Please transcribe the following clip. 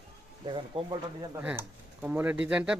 দেখেন কম্বলটা ডিজাইনটা। হ্যাঁ, কম্বলের ডিজাইনটা।